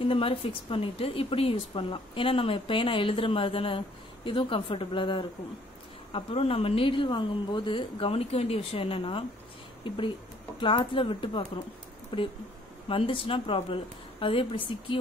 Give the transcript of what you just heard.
இந்த மாதிரி ஃபிக்ஸ் பண்ணிவிட்டு இப்படியும் யூஸ் பண்ணலாம். ஏன்னா நம்ம பேனா எழுதுகிற மாதிரி தானே, இதுவும் கம்ஃபர்டபுளாக தான் இருக்கும். அப்புறம் நம்ம நீடில் வாங்கும்போது கவனிக்க வேண்டிய விஷயம் என்னென்னா, இப்படி கிளாத்தில் விட்டு பார்க்குறோம், இப்படி வந்துச்சுன்னா ப்ராப்ளம். அதே இப்படி சிக்கி.